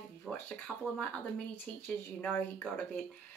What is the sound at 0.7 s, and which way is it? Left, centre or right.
Speech, centre.